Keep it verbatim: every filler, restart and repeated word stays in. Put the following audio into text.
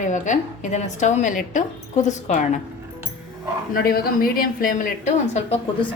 ಇವಾಗ ಇದನ್ನು ಸ್ಟವ್ ಮೇಲಿಟ್ಟು ಕುದಿಸ್ಕೊಳ್ಳೋಣ. ನೋಡಿ, ಇವಾಗ ಮೀಡಿಯಮ್ ಫ್ಲೇಮಲ್ಲಿಟ್ಟು ಒಂದು ಸ್ವಲ್ಪ ಕುದಿಸ್.